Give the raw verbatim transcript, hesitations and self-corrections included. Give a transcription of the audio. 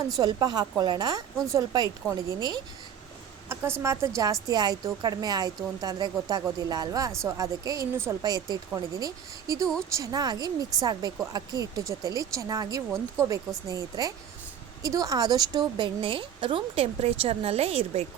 ಒಂದು ಸ್ವಲ್ಪ ಹಾಕ್ಕೊಳ್ಳೋಣ, ಒಂದು ಸ್ವಲ್ಪ ಇಟ್ಕೊಂಡಿದ್ದೀನಿ. ಅಕಸ್ಮಾತ್ ಜಾಸ್ತಿ ಆಯಿತು, ಕಡಿಮೆ ಆಯಿತು ಅಂತಂದರೆ ಗೊತ್ತಾಗೋದಿಲ್ಲ ಅಲ್ವಾ? ಸೊ ಅದಕ್ಕೆ ಇನ್ನೂ ಸ್ವಲ್ಪ ಎತ್ತಿಟ್ಕೊಂಡಿದ್ದೀನಿ. ಇದು ಚೆನ್ನಾಗಿ ಮಿಕ್ಸ್ ಆಗಬೇಕು, ಅಕ್ಕಿ ಹಿಟ್ಟು ಜೊತೆಲಿ ಚೆನ್ನಾಗಿ ಹೊಂದ್ಕೋಬೇಕು ಸ್ನೇಹಿತರೆ. ಇದು ಆದಷ್ಟು ಬೆಣ್ಣೆ ರೂಮ್ ಟೆಂಪ್ರೇಚರ್ನಲ್ಲೇ ಇರಬೇಕು.